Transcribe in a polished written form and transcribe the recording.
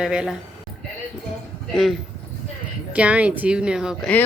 વહેલા. ક્યાંય જીવને હક હે.